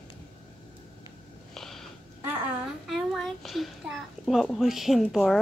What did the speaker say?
Uh-uh. I want to keep that. What we can borrow.